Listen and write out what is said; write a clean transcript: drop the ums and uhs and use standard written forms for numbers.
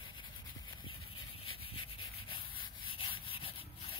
(no speech)